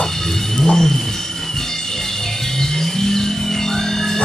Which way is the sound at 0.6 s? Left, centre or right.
Left.